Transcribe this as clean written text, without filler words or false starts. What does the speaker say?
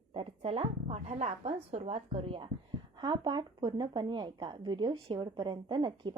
तर चला, पाठाला आपण सुरुवात करूया. हा पाठ पूर्णपणे ऐका, व्हिडिओ शेवटपर्यंत नक्की.